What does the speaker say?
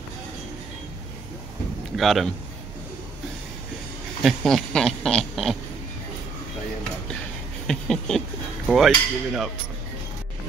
Got him. Why are you giving up?